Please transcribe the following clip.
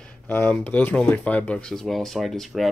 But those were only $5 as well, so I just grabbed.